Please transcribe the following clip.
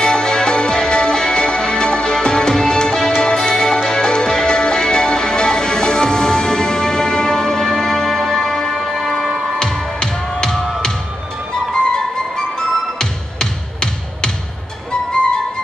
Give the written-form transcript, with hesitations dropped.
(no speech)